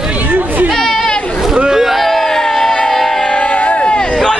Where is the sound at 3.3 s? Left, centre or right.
Left.